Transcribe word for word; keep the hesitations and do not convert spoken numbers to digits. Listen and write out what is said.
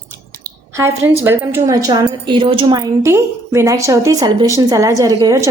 Hi friends, welcome to my channel. ఈరోజు మా ఇంటి వినాయక చవితి సెలబ్రేషన్స్ ఎలా జరిగాయో.